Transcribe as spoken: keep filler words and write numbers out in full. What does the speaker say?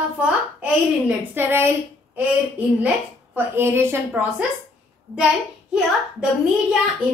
For air inlet, sterile air inlet for aeration process. Then here the media in.